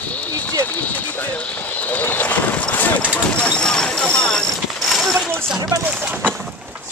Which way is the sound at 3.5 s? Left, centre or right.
Centre.